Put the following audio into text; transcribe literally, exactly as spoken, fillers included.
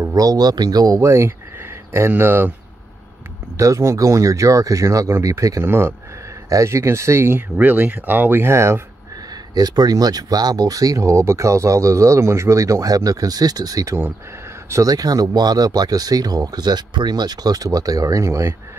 Roll up and go away, and uh, those won't go in your jar because you're not gonna be picking them up. As you can see, really all we have is pretty much viable seed hull, because all those other ones really don't have no consistency to them. So they kind of wad up like a seed hull, because that's pretty much close to what they are anyway.